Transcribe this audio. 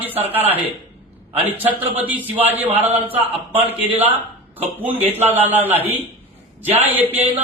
सरकार आहे आणि छत्रपती शिवाजी महाराजांचा अपमान केलेला खपवून घेतला जाणार नाही. ज्या एपीआयनं.